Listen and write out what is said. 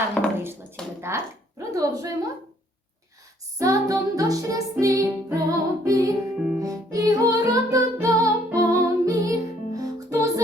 Гарно вийшло, чи не так? Продовжуємо. Садом дощ рясний пробіг, і городу допоміг. Хто